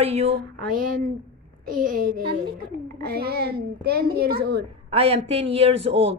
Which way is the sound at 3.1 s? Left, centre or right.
Right.